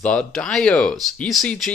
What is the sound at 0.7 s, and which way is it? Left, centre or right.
Speech, left.